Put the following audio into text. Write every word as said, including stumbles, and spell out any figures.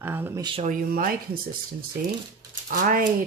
Uh, let me show you my consistency. I